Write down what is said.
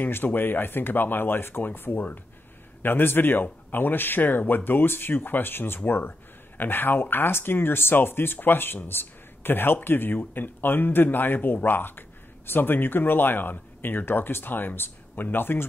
The way I think about my life going forward. Now in this video, I want to share what those few questions were and how asking yourself these questions can help give you an undeniable rock, something you can rely on in your darkest times when nothing's